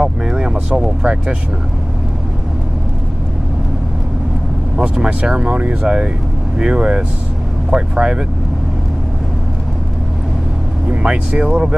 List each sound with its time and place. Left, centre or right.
0.0 s speech: centre
4.7 s speech: centre
10.9 s speech: right